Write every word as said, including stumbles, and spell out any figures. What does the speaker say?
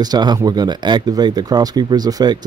This time we're gonna activate the Cross Creeper's effect.